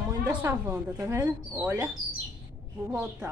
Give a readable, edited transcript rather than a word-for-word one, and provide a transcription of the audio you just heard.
Tamanho dessa vanda, tá vendo? Olha, vou voltar.